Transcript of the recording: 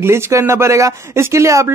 Glitch करना पड़ेगा। इसके लिए आप